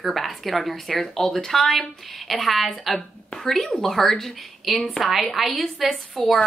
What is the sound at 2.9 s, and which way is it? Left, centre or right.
A woman's voice, left.